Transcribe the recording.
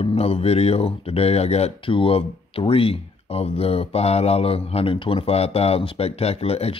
Another video. Today I got two of three of the $5 125,000 Spectacular X.